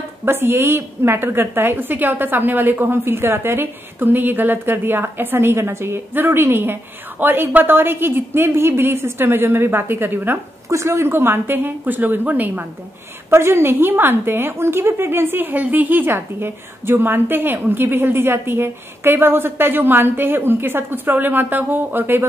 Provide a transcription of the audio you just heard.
बस यही मैटर करता है। उससे क्या होता है, सामने वाले को हम फील कराते हैं अरे तुमने ये गलत कर दिया, ऐसा नहीं करना चाहिए, जरूरी नहीं है। और एक बात और है कि जितने भी बिलीफ सिस्टम है जो मैं भी बातें कर रही हूँ ना, कुछ लोग इनको मानते हैं, कुछ लोग इनको नहीं मानते हैं। पर जो नहीं मानते हैं उनकी भी प्रेगनेंसी हेल्दी ही जाती है, जो मानते हैं उनकी भी हेल्दी जाती है। कई बार हो सकता है जो मानते हैं उनके साथ कुछ प्रॉब्लम आता हो और कई बार